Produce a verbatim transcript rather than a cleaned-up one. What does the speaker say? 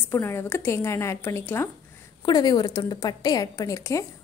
Spoon அளவுக்கு தேங்காய் எண்ணெய் ஆட் பண்ணிக்கலாம். கூடவே ஒரு துண்டு பட்டை ஆட் பண்ணியிருக்கேன்.